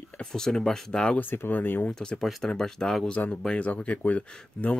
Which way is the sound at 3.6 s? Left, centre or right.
Left.